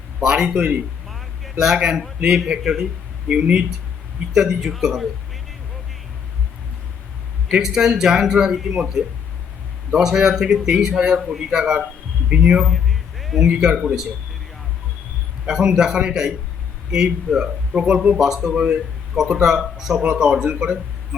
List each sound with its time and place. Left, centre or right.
0.2 s a man's voice: centre
7.4 s a man's voice: centre
9.9 s a man's voice: centre
12.3 s a man's voice: right
12.6 s a sound: centre
13.4 s a man's voice: centre
15.4 s a man's voice: centre
18.1 s a man's voice: centre